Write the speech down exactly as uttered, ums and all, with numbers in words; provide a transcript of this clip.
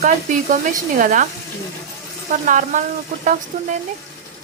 కాదు, పీకో మిషన్ కదా, మరి నార్మల్ కుట్ట వస్తుంది ఏంది?